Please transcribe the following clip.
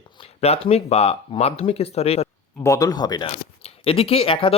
প্রাথমিক বা মাধ্যমিক স্তরে বদল হবে না। এদিকে একাদশ।